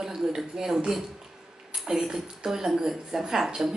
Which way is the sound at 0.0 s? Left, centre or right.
Centre.